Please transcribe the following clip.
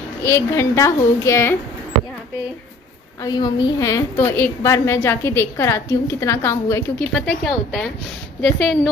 1 घंटा हो गया है यहाँ पे, अभी मम्मी हैं तो एक बार मैं जाके देख कर आती हूँ कितना काम हुआ है, क्योंकि पता है क्या होता है, जैसे 9